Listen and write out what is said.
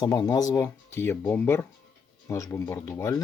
Сама назва TE Bomber, наш бомбардувальник.